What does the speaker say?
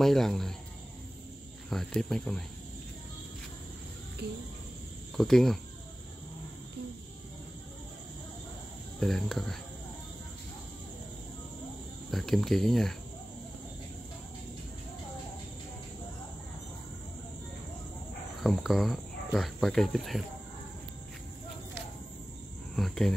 Mấy lần rồi. Rồi tiếp mấy con này. Kiến. Có kiến không? Để anh coi coi. Để kiếm kỹ nha. Không có. Rồi qua cây tiếp theo. Rồi cây này.